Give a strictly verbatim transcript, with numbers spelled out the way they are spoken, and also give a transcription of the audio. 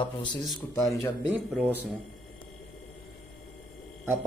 Para vocês escutarem já bem próximo. A